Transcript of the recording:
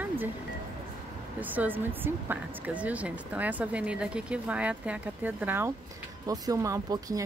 Pessoas muito simpáticas, viu, gente? Então, essa avenida aqui que vai até a catedral. Vou filmar um pouquinho.